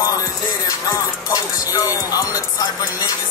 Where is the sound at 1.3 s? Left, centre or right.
Left.